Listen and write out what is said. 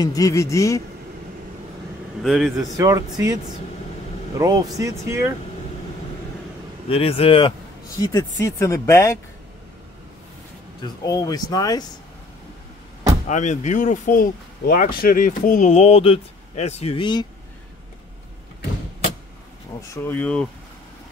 DVD. There is a third seats, row of seats here. There is a heated seats in the back, which is always nice. I mean, beautiful luxury, fully loaded SUV. I'll show you.